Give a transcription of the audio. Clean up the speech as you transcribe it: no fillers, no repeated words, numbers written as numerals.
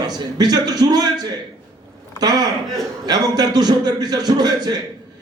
বিচার তো শুরু হয়েছে, তার এবং তার দূষরদের বিচার শুরু হয়েছে।